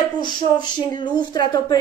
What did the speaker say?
Pushofshin luftrat o.